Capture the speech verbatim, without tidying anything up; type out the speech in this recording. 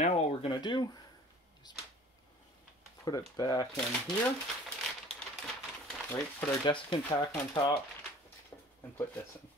Now all we're gonna do is put it back in here, right? Put our desiccant pack on top and put this in.